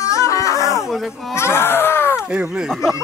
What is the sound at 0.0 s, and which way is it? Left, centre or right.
Wail, left.